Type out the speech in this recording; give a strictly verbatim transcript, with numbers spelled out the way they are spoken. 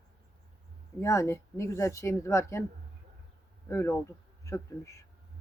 Yani ne güzel şeyimiz varken öyle oldu. Çöktünüz.